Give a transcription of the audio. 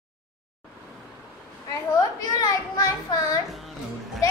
I hope you like my fun.